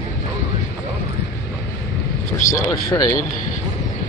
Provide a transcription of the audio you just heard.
For sale or trade.